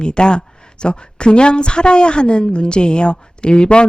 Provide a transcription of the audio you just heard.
그래서 그냥 살아야 하는 문제예요. 1번.